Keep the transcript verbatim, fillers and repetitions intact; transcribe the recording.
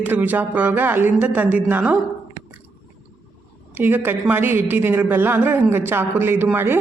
ಬಿಜಾಪುರ ಒಳಗೆ, ಅಲ್ಲಿಂದ ತಂದಿದ್ದು ನಾನು. ಈಗ ಕಟ್ ಮಾಡಿ ಇಟ್ಟಿದ್ದೀನಿ ರೀ ಬೆಲ್ಲ. ಅಂದ್ರೆ ಹಿಂಗೆ ಚಾಕುರ್ಲೆ ಇದು ಮಾಡಿ.